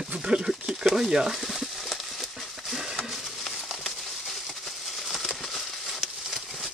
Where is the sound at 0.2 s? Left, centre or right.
Right.